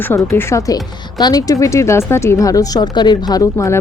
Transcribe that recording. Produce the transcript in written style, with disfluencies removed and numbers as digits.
সড়কের সাথে কানেক্টিভিটির রাস্তাটি ভারত সরকারের ভারতমালা।